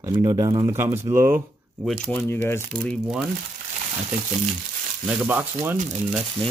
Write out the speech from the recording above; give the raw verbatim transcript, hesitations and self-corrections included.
Let me know down in the comments below which one you guys believe won. I think the Mega Box won, and that's mainly.